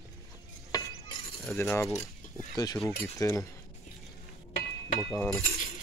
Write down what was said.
ایہہ جناب اتے شروع کیتے نیں مکان۔